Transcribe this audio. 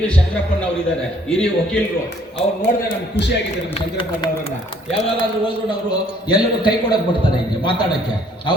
ಶಂಕರಪ್ಪನವರು ಇದ್ದಾರೆ, ಹಿರಿಯ ವಕೀಲರು. ಅವ್ರು ನೋಡಿದ್ರೆ ನಮ್ಗೆ ಖುಷಿಯಾಗಿದೆ. ನಮ್ಮ ಶಂಕರಪ್ಪನವರನ್ನ ಯಾವಾಗಾದ್ರೂ ಹೋದ್ರು ಅವರು ಎಲ್ಲರೂ ಕೈ ಕೊಡಕ್ ಬರ್ತಾರೆ ಹಿಂಗೆ ಮಾತಾಡಕ್ಕೆ.